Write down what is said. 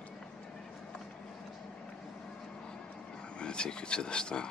I'm going to take you to the start.